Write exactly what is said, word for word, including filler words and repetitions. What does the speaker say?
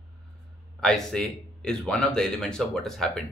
I say, is one of the elements of what has happened.